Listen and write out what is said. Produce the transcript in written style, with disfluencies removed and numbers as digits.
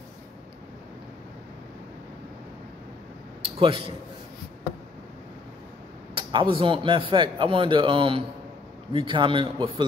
Question. I was on, matter of fact, I wanted to re-comment what Philly.